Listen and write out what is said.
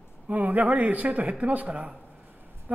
うん、やはり生徒減ってますから。